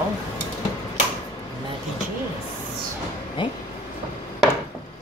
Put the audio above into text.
Mac and cheese. Eh?